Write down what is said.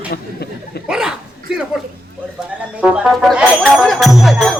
போடா, சீக்கிரம் போடு. ஒரு பண்ணல. ஓடு, ஓடு, ஓடு.